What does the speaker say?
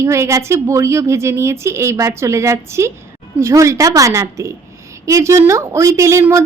হয়ে গেছে, বড়িও ভেজে নিয়েছি। এইবার চলে যাচ্ছি ঝোলটা বানাতে। এর জন্য ওই তেলের মধ্যে।